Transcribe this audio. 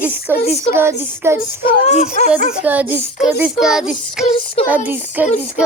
Disco, disco, disco, disco, disco, disco, disco, disco, disco, disco.